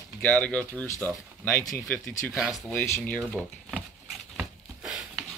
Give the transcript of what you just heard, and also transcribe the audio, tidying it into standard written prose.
You got to go through stuff. 1952 Constellation Yearbook.